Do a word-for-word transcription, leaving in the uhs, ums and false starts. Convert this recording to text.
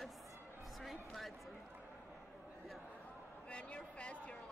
Three fights. Yeah. When you're fast, you're.